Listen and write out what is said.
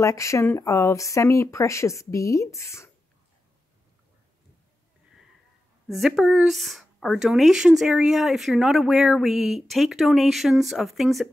Collection of semi-precious beads. Zippers, our donations area. If you're not aware, we take donations of things that